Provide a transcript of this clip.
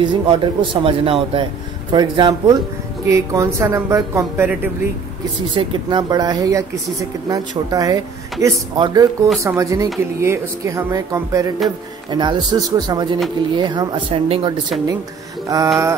Order को समझना होता है। फॉर एग्जांपल कि कौन सा नंबर कंपैरेटिवली किसी से कितना बड़ा है या किसी से कितना छोटा है, इस ऑर्डर को समझने के लिए, उसके हमें कंपैरेटिव एनालिसिस को समझने के लिए हम असेंडिंग और डिसेंडिंग।